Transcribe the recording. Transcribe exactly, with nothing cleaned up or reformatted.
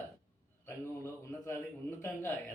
రంగంలో ఉన్నతాది ఉన్నతంగా.